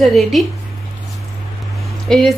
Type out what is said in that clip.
Ready. এই।